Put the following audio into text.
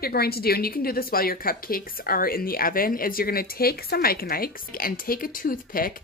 You're going to do, and you can do this while your cupcakes are in the oven, is you're going to take some Mike and Ike's and take a toothpick.